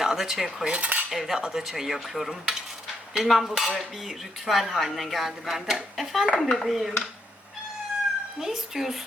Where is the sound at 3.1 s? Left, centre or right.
Centre.